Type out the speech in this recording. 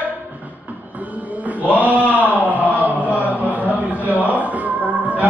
와, 좋아, 좋아, 잘하고 있어요. 자.